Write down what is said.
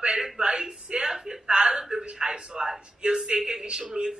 Pele vai ser afetada pelos raios solares. E eu sei que existe um mito.